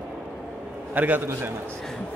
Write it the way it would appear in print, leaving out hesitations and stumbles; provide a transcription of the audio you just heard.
Arigatou gozaimasu.